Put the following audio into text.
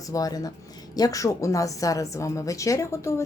Зварена. Якщо у нас зараз з вами вечеря готова.